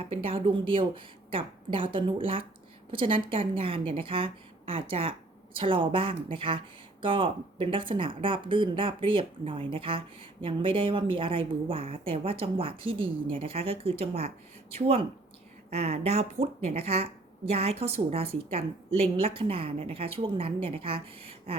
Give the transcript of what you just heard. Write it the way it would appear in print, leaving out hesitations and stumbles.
เป็นดาวดวงเดียวกับดาวตนุลักษ์เพราะฉะนั้นการงานเนี่ยนะคะอาจจะชะลอบ้างนะคะ ก็เป็นลักษณะราบรื่นราบเรียบหน่อยนะคะ ยังไม่ได้ว่ามีอะไรหวือหวา แต่ว่าจังหวะที่ดีเนี่ยนะคะก็คือจังหวะช่วง ดาวพุธเนี่ยนะคะย้ายเข้าสู่ราศีกันเล็งลัคนาเนี่ยนะคะช่วงนั้นเนี่ยนะคะ